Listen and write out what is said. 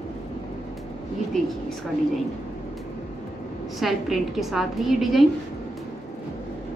ये देखिए इसका design self print के साथ है ये डिजाइन।